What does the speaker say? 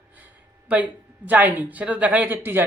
ভাই যায়নি, সেটা দেখা যাচ্ছে টিজার।